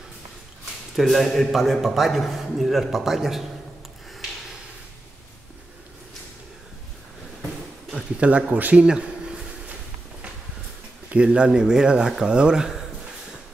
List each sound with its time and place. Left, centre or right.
0.9 s speech: centre
8.2 s speech: right
8.7 s a sound: right
11.1 s speech: right